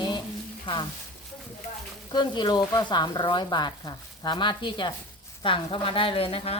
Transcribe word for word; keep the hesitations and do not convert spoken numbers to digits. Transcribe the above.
ค่ะ ครึ่งกิโลก็สามร้อยบาทค่ะ สามารถที่จะสั่งเข้ามาได้เลยนะคะ